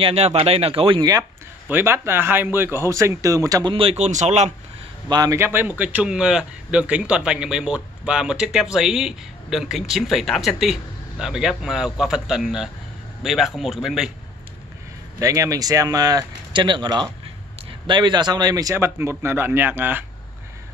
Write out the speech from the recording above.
Em nhé. Và đây là cấu hình ghép với bát 20 của Hosing từ 140 côn 65, và mình ghép với một cái chung đường kính toàn vành 11 và một chiếc tép giấy đường kính 9,8 cm. Đó, mình ghép qua phân tần B301 của bên mình để anh em mình xem chất lượng của nó. Đây, bây giờ sau đây mình sẽ bật một đoạn nhạc.